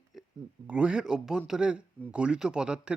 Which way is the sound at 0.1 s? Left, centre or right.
Centre.